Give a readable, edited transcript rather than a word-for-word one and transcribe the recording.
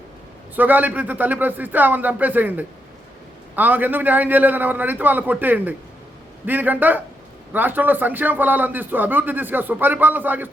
సుగాలి ప్రీతి తల్లి ప్రశ్నిస్తే ఆమెను చంపేసేయండి. ఆమెకు ఎందుకు న్యాయం చేయలేదని ఎవరిని అడిగితే వాళ్ళని కొట్టేయండి. దీనికంటే రాష్ట్రంలో సంక్షేమ ఫలాలు అందిస్తూ అభివృద్ధి దిశగా సుపరిపాలన సాగిస్తూ.